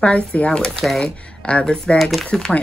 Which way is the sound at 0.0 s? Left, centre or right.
Left.